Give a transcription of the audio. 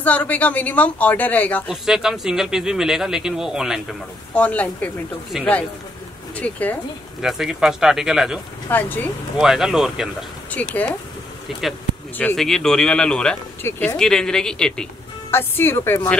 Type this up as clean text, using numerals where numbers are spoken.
1000 रुपए का minimum order रहेगा। उससे कम सिंगल पीस भी मिलेगा, लेकिन वो ऑनलाइन पेमेंट होगी। ऑनलाइन पेमेंट होगी, राइट। ठीक है। जैसे कि फर्स्ट आर्टिकल है जो, हाँ जी, वो आएगा लोअर के अंदर। ठीक है। ठीक है, जैसे कि डोरी वाला लोअर है, ठीक है, इसकी रेंज रहेगी 80 रुपए।